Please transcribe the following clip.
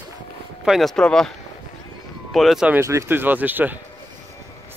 Fajna sprawa. Polecam, jeżeli ktoś z Was jeszcze